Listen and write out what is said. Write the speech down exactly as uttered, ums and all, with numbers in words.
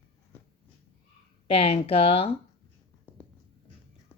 ٹینکا۔